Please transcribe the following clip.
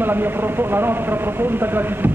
La nostra profonda gratitudine.